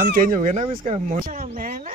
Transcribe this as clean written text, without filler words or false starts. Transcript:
नाम चेंज हो गया ना अब इसका। मैं ना।